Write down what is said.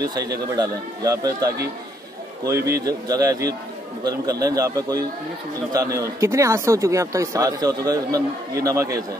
सही जगह पर डालें जहाँ पे, ताकि कोई भी जगह ऐसी मुकदम कर लें जहाँ पे कोई इंसान नहीं हो। कितने हादसे हो चुके हैं अब तक इस तरह? हादसे हो चुके हैं, इसमें ये नमा केस है।